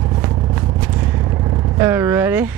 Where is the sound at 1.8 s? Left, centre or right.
Right.